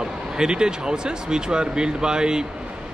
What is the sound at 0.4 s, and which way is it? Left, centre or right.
A man's voice, centre.